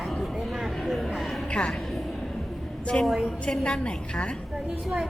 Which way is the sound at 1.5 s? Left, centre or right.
Left.